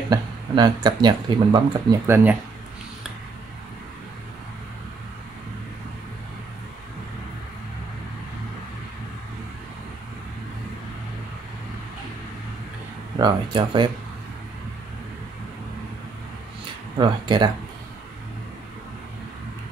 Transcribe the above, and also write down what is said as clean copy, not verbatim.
Nè, cập nhật thì mình bấm cập nhật lên nha. Rồi cho phép. Rồi cài đặt.